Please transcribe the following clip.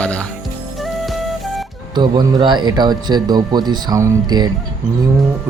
তো বন্ধুরা, এটা হচ্ছে দ্রৌপদী সাউন্ডের নিউ।